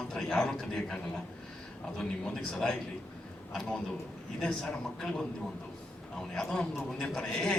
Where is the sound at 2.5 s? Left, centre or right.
Centre.